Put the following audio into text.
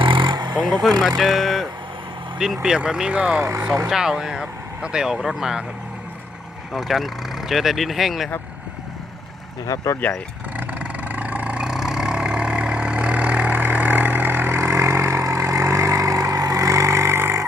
ผมก็เพิ่งมาเจอ ดินเปียกแบบนี้ก็สองเจ้านะครับ ตั้งแต่ออกรถมาครับ นอกจากเจอแต่ดินแห้งเลยครับ นี่ครับรถใหญ่